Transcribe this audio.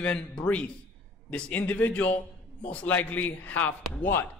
Even breathe. This individual most likely have what?